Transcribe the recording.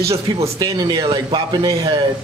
It's just people standing there like bopping their head.